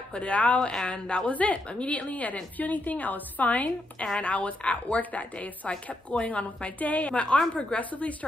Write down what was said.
Put it out, and that was it. Immediately, I didn't feel anything. I was fine, and I was at work that day, so I kept going on with my day. My arm progressively started